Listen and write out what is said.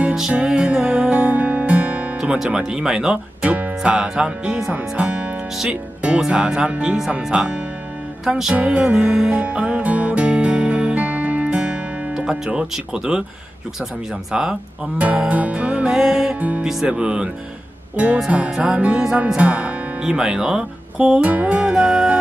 비치는 두 번째 마디 E 마이너 6 4 3 2 3 4 C 5 4 3 2 3 4 당신의 얼굴이 똑같죠. G 코드 6 4 3 2 3 4 엄마 품에 B7 5 4 3 2 3 4 E 마이너 고운.